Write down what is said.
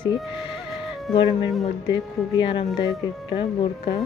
গরমের মধ্যে খুবই আরামদায়ক একটা বোরকা।